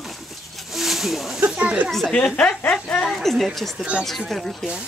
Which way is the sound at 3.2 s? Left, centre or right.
Centre.